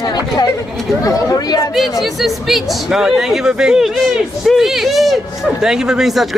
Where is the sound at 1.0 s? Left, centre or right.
Left.